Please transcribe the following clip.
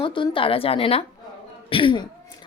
নতুন তারা জানে না।